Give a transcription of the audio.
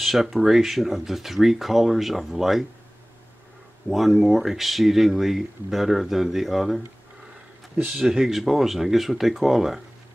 Separation of the three colors of light, one more exceedingly better than the other. This is a Higgs boson. Guess what they call that?